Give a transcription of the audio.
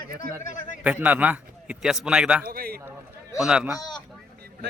भेटणार ना? इतिहास पुन्हा एकदा होणार ना?